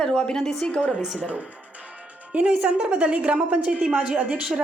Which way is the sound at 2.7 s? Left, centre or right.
Right.